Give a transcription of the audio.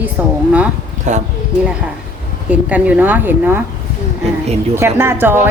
ที่2เนาะ ครับ นี่แหละค่ะ เห็นกันอยู่เนาะเห็นเนาะ เห็นอยู่ แคปหน้าจอไว้